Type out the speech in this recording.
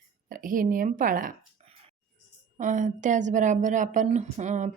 हे नियम पाळा. त्याचबरोबर आपण.